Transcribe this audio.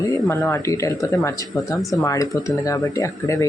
మనం అటు ఇటు వెళ్ళిపోతే మర్చిపోతాం. సో మాడిపోతుంది కాబట్టి అక్కడే.